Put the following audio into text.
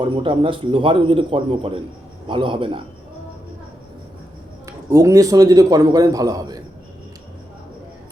কর্মটা আপনার লোহার যদি কর্ম করেন ভালো হবে না, অগ্নির সঙ্গে যদি কর্ম করেন ভালো হবে।